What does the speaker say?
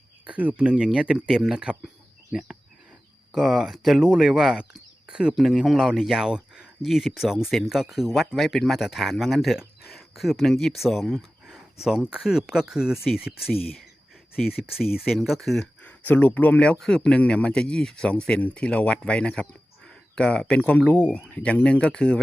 คืบหนึ่งอย่างเงี้ยเต็มๆนะครับ เนี่ย ก็จะรู้เลยว่าคืบหนึ่งของเราเนี่ยยาว 22 เซนก็คือวัดไว้เป็นมาตรฐานว่างั้นเถอะ คืบหนึ่ง22 2คืบก็คือ 44 เซนก็คือสรุปรวมแล้วคืบหนึ่งเนี่ยมันจะ 22 เซนที่เราวัดไว้นะครับ ก็เป็นความรู้อย่างหนึ่งก็คือ